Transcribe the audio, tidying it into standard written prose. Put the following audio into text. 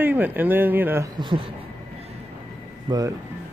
And then, you know. But.